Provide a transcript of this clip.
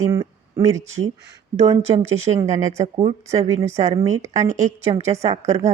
मिरची, 2 चमचे शेंगदाण्याचा कूट, चवीनुसार मीठ आणि 1 चमचा साखर.